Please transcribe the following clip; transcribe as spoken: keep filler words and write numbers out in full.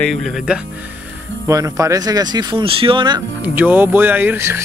Increíble, ¿verdad? Bueno, parece que así funciona. Yo voy a ir.